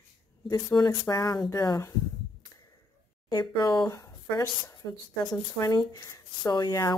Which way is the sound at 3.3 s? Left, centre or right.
Left.